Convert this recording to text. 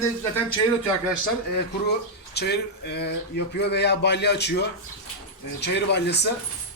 Zaten çayır atıyor arkadaşlar. Kuru çayır yapıyor veya balya açıyor. Çayır balyası.